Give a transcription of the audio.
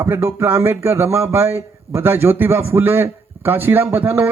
આપણે ડૉક્ટર આંબેડકર, રમાબાઈ, બધા જ્યોતિબા ફૂલે, કાશીરામ બધાને.